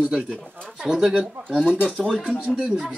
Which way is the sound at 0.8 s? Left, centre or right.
Centre.